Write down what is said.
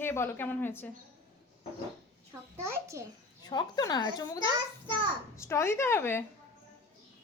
খেয়ে বলো কেমন হয়েছে। শক্ত হয়েছে। শক্ত না, চুমুক দাও। স্ট্র দিতে হবে।